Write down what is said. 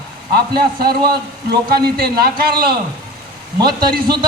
आपल्या सर्व लोकांनी ते नाकारलं. मग तरी सुद्धा.